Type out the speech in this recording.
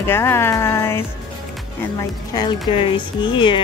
Guys, and my child girl is here.